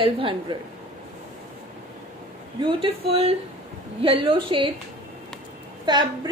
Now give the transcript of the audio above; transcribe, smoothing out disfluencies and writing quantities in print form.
1200. Beautiful yellow shade, fabric.